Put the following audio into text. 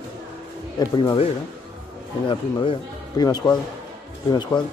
È primavera? È nella primavera? Prima squadra? Prima squadra?